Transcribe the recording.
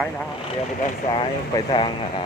ายนะฮะเลี้ยวไปด้านซ้ายไปทาง